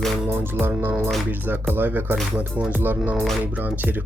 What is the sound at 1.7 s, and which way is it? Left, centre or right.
Music, right.